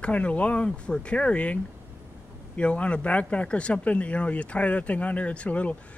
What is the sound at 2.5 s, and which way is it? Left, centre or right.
Speech, left.